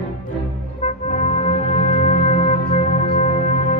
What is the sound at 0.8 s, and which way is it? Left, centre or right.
Music, left.